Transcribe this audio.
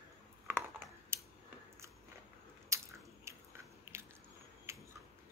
(no speech)